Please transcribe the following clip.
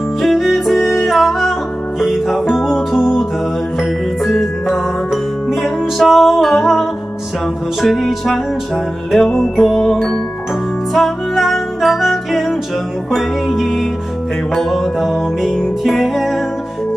日子啊，一塌糊涂的日子啊，年少啊，像河水潺潺流过，灿烂的天真回忆陪我到明天。